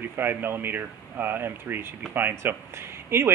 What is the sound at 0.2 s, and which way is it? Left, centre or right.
Speech, right.